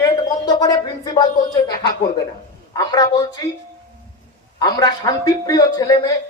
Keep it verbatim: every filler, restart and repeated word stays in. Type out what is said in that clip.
Gate বন্ধ করে principal বলছে দেখা করবে না। আমরা বলছি, আমরা শান্তিপ্রিয় ছেলে মেয়ে।